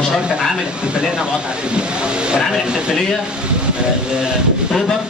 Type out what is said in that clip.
كان عامل احتفالية، أنا بقطع كده، كان عامل احتفالية أكتوبر.